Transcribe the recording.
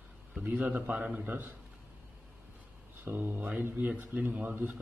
So these are the parameters. So I will be explaining all these.